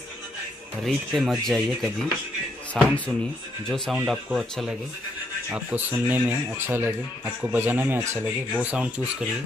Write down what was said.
Read पे मत जाइए कभी, साउंड सुनिए, जो साउंड आपको अच्छा लगे, आपको सुनने में अच्छा लगे, आपको बजाने में अच्छा लगे, वो साउंड चूज़ करिए।